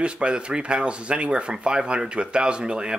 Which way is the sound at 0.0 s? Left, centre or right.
Right.